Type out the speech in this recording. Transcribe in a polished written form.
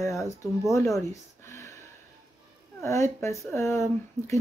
է ազդում բոլորիս։ Այդպես։